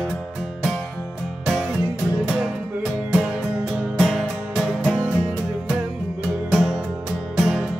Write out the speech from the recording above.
Do you remember? Do you remember?